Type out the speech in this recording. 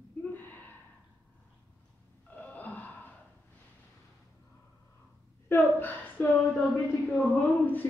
Yep, so they'll get to go home soon.